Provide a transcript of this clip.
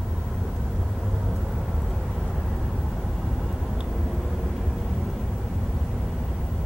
(no speech)